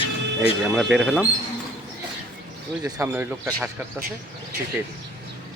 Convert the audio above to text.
এই যে আমরা বের হলাম, ওই যে সামনে ওই লোকটা ঘাস কাটতেছে, ঠিক এই।